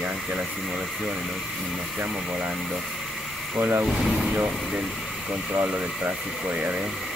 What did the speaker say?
Anche la simulazione, noi non stiamo volando con l'ausilio del controllo del traffico aereo.